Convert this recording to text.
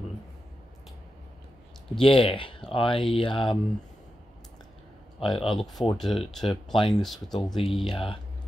Yeah, I look forward to playing this with all the